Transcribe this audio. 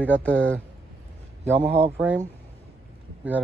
We got the Yamaha frame. We got